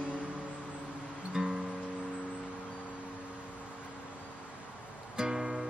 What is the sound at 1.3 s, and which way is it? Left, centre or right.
Music, centre.